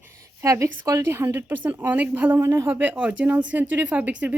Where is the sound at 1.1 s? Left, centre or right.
Right.